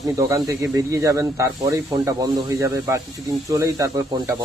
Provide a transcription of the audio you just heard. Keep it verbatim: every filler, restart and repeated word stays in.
আপনি দোকান থেকে বেরিয়ে যাবেন, তারপরেই ফোনটা বন্ধ হয়ে যাবে, বা কিছুদিন চলেই তারপর ফোনটা।